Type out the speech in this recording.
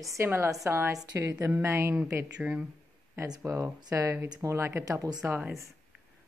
Similar size to the main bedroom as well, so it's more like a double size.